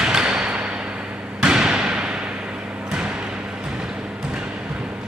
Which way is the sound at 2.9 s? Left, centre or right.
Centre.